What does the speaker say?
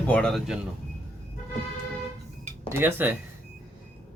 বর্ডারের জন্য, ঠিক আছে।